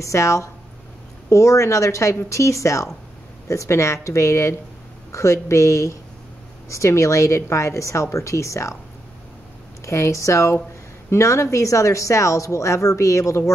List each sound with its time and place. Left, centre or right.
0.0 s speech: left
9.8 s speech: left